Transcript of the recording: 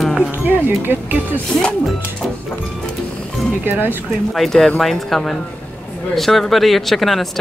Yeah, you get the sandwich. You get ice cream. I did. Mine's coming. Show everybody your chicken on a stick.